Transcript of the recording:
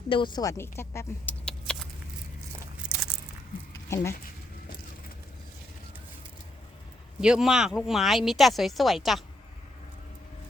ดูสวนนี้สักแป๊บ เห็นไหม เยอะมากลูกไม้มีแต่สวยๆจ้ะ